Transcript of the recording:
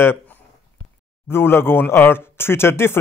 Blue Lagoon are treated differently.